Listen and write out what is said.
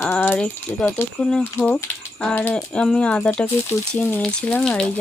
আর একটু ততক্ষণে হোক। আর আমি আদাটাকে কুচিয়ে নিয়েছিলাম। আর এই যে।